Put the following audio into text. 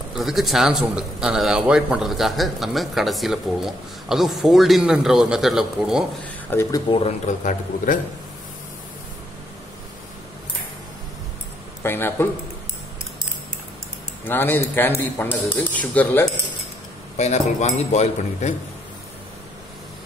அதுக்கு சான்ஸ் உண்டு. அதை அவாய்ட் பண்ணுறதுக்காக நம்ம கடைசியில் போடுவோம். அதுவும் ஃபோல்டின்ன்ற ஒரு மெத்தடில் போடுவோம். அது எப்படி போடுறேன்றது காட்டி கொடுக்குறேன். பைனாப்பிள் நானே இது கேண்டி பண்ணது. இது சுகரில் பைனாப்பிள் வாங்கி பாயில் பண்ணிக்கிட்டேன்.